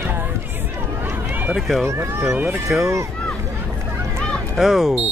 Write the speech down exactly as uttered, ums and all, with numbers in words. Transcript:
Let it go, let it go, let it go. Oh.